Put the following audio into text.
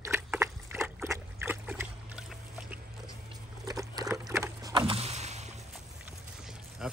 (no speech)